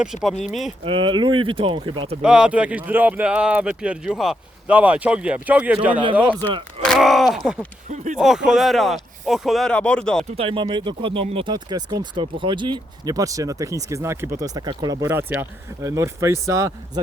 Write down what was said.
Przypomnij mi. Louis Vuitton chyba to było. A, tu jakieś drobne, a wypierdziucha. Dawaj, ciągniem, ciągniem dziada, no. Ciągnie, dobrze. O cholera, mordo. Tutaj mamy dokładną notatkę, skąd to pochodzi. Nie patrzcie na te chińskie znaki, bo to jest taka kolaboracja North Face'a z